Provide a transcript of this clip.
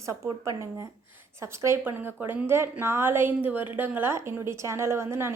Support பண்ணுங்கள், subscribe பண்ணுங்கள். குறைஞ்ச 4-5 வருடங்களாக என்னுடைய சேனலை வந்து நான்.